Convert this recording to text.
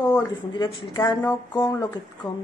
Difundir el chilcano con lo que con